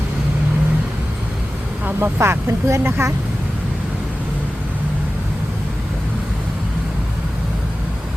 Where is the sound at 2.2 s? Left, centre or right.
Right.